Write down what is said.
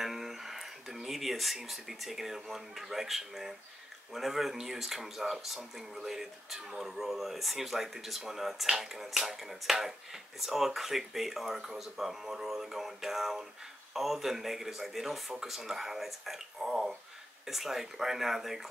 And the media seems to be taking it in one direction, man. Whenever the news comes out, something related to Motorola, it seems like they just want to attack and attack and attack. It's all clickbait articles about Motorola going down, all the negatives, like they don't focus on the highlights at all. It's like right now they're